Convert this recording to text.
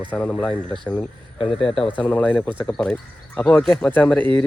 അവസാനം നമ്മൾ ആ ഇൻട്രഡക്ഷനിലും കഴിഞ്ഞിട്ട് ഏറ്റവും അവസാനം നമ്മൾ അതിനെക്കുറിച്ചൊക്കെ പറയും. അപ്പോൾ ഓക്കെ മച്ചാൻ, ഈ ഒരു